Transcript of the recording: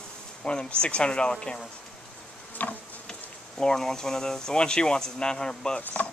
One of them $600 cameras. Lauren wants one of those. The one she wants is 900 bucks.